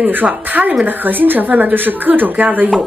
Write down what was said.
跟你说，它里面的核心成分呢，就是各种各样的有。